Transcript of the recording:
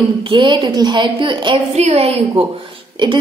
In GATE, it will help you everywhere you go. It is.